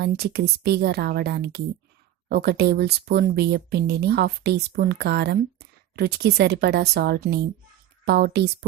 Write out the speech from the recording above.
మంచి క్రిస్పీగా రావడానికి 1 టేబుల్ స్పూన్ బియ్యం పిండిని, half tea spoon కారం, రుచికి సరిపడా సాల్ట్ని, పావు టీ స్పూన్.